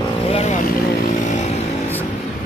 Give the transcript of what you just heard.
Wala naman, pero.